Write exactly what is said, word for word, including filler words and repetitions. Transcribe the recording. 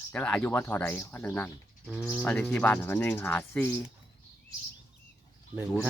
แต่ว่าอายุมันเท่าใดเพราะนั้น อืม บ้านเลขที่บ้านมันหนึ่งหาสี่ หนึ่ง ศูนย์